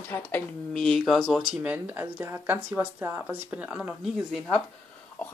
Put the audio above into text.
Hat ein mega Sortiment. Also der hat ganz viel, was ich bei den anderen noch nie gesehen habe. Auch